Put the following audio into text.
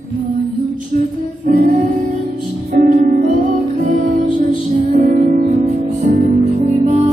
Moje czy ty wiesz, kim okaże się twój syn, twój.